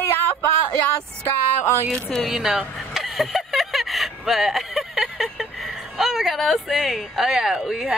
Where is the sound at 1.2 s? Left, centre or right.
Left.